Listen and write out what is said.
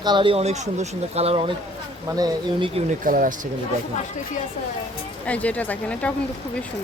কালারই অনেক সুন্দর সুন্দর কালার, অনেক মানে unique unique colour আসছে কিন্তু দেখেন। এই যেটা দেখেন, এটাও কিন্তু খুবই সুন্দর।